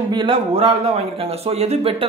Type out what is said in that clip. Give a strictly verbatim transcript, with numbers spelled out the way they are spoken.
பியில் ஒரு ஆள் தான் வாங்கியிருக்காங்க. ஸோ எது பெட்டர்?